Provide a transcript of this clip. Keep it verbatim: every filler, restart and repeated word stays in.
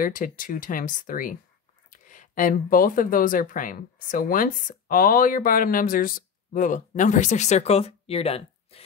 To two times three. And both of those are prime. So once all your bottom numbers, numbers are circled, you're done.